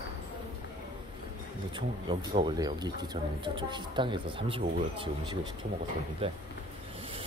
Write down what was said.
근데 여기가 원래 여기 있기 전에는 저쪽 식당에서 35불어치 음식을 시켜 먹었었는데.